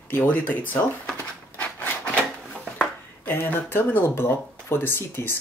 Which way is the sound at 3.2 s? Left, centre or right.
Left.